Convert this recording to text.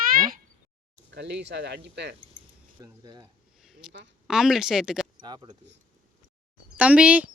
கள்ளி சாதம் அடிப்பேன். ஆம்லெட் செய்யறதுக்கு. சாப்பிட்றதுக்கு. தம்பி.